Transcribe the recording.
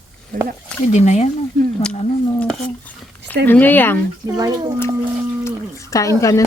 Wala. Pwede na yan. Ah. Ano, no, ko. Ano yan? Di ba kung Kain ka na.